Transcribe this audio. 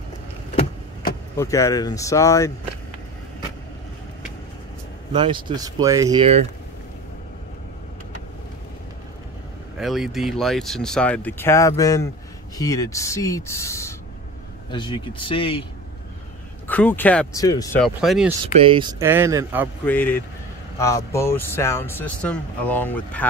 Look at it inside. Nice display here. LED lights inside the cabin, heated seats, as you can see. Crew cab too, so plenty of space and an upgraded Bose sound system along with power.